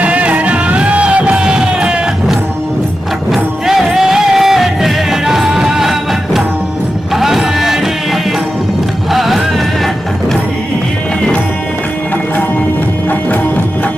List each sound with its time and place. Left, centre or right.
0.0 s music: centre
3.3 s music: centre